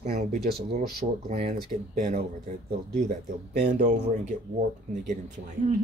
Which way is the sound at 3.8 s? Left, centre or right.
Right.